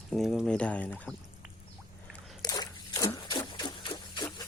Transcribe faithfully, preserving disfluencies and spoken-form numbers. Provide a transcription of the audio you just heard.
นี่ก็ไม่ได้นะครับ